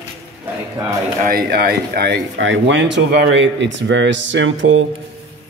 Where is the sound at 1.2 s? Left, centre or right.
Right.